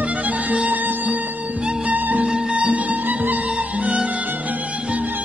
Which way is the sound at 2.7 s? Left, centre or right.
Right.